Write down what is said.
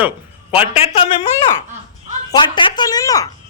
కొట్టేస్తా మిమ్మల్ని, కొట్టేస్తా నిన్ను.